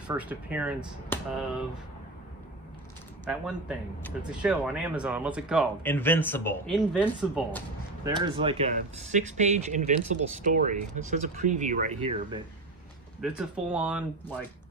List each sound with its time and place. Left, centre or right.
0.1 s speech: centre
1.1 s a sound: centre
3.3 s speech: centre
8.0 s speech: centre
13.2 s speech: centre